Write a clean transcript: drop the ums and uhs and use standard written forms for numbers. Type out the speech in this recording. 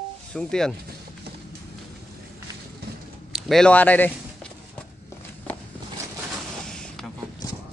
Xuống tiền. Bê loa đây đi.